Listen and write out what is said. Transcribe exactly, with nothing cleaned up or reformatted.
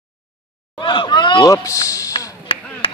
Whoops.